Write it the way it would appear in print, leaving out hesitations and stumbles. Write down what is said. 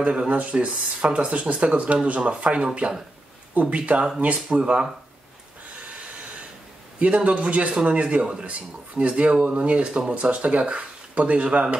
We wnętrzu jest fantastyczny z tego względu, że ma fajną pianę. Ubita, nie spływa. 1 do 20 no nie zdjęło dressingów. Nie zdjęło, no nie jest to mocarz. Tak jak podejrzewałem na